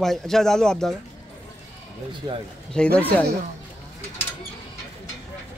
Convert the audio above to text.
भाई, अच्छा डालो, आप डालो। अच्छा, इधर से आएगा।